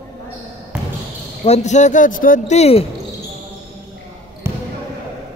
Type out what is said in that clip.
20 seconds, 20.